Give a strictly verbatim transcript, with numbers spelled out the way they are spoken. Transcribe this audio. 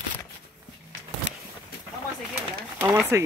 Vamos a seguirla. Vamos a seguir.